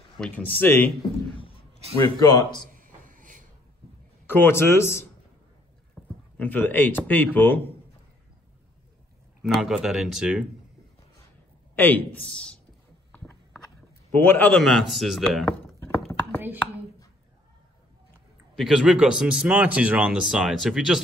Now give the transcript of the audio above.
We can see we've got quarters, and for the 8 people, now got that into eighths. But what other maths is there? Ratio. Because we've got some Smarties around the side. So if we just